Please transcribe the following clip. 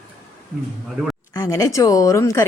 അടിപൊളി. അങ്ങനെ ചോറും കറി.